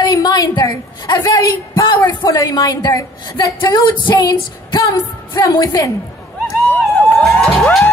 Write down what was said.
Reminder, a very powerful reminder, that true change comes from within.